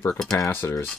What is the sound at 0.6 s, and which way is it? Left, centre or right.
Speech, left.